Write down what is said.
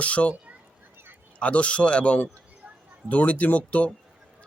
আদর্শ এবং দুর্নীতিমুক্ত।